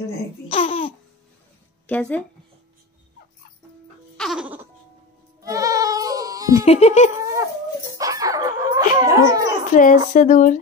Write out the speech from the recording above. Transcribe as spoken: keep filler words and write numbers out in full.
कैसे? वो प्रेस से दूर।